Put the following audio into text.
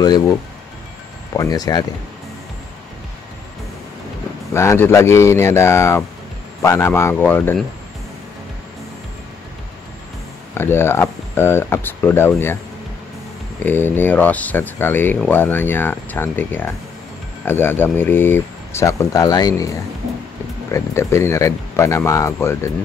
Ribu, pohonnya sehat ya. Lanjut lagi, ini ada Panama Golden, ada up 10 daun ya. Ini roset sekali, warnanya cantik ya, agak-agak mirip Sakuntala ini ya. Red, tapi ini red Panama Golden.